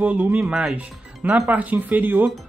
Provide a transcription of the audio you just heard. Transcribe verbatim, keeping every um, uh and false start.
Volume mais. Na parte inferior,